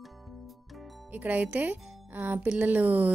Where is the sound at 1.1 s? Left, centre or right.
Right.